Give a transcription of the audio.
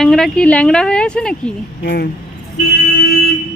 ল্যাংড়া কি ল্যাংড়া হয়ে আছে নাকি? হুম।